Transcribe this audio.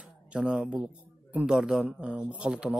жана бул кумдардан, калдыктан.